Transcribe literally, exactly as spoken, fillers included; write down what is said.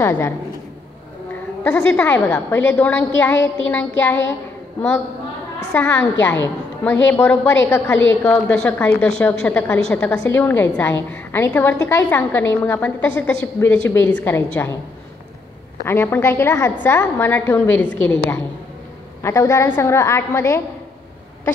हजार. तसंच इथं आहे बघा, पहिले दोन अंकी आहे, तीन अंकी आहे, मग सहा अंकी आहे. मग हे बरोबर एकक खाली एकक, दशक खाली दशक, शतक खाली शतक असे लिहून घ्यायचं आहे. आणि इथं वरती काहीच अंक नाही, मग आपण ते तसे तसे त्याची बेरीज करायची आहे. आणि आपण काय केलं, हातचा मनात ठेवून बेरीज केलेली आहे. आता उदाहरण संग्रह आठमध्ये.